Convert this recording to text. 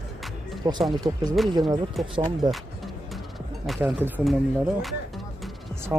90 901 21 91. Akani telefon nomerlari.